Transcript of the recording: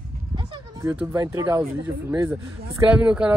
Que o YouTube vai entregar os vídeos, firmeza? Se inscreve no canal.